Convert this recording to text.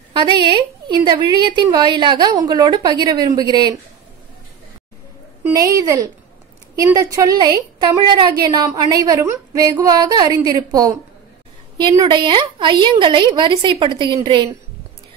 அதையே இந்த விழியத்தின் வாயிலாக உங்களோடு பகிர விரும்புகிறேன். நெய்தல் இந்த சொல்லை தமிழராகிய நாம் அனைவரும் வெகுவாக அறிந்திருப்போம். என்னுடைய ஐயங்களை வரிசைப்படுத்துகின்றேன்.